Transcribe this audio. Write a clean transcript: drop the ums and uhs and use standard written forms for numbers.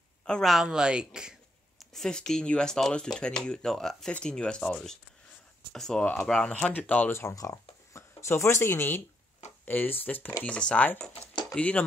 Around like 15 US dollars to 20 U, no, 15 US dollars for around $100 Hong Kong. So first thing you need is, let's put these aside. You need a